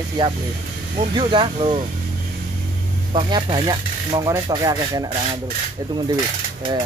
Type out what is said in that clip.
Siap nggih. Mumbyuk cah lho. Stoknya banyak, semongkone stoknya akeh, enak ra ngandel. Hitungan dhewe.